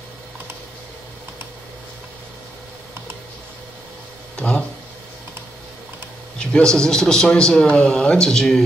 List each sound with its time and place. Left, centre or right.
4.4 s speech: centre
6.3 s a man's voice: centre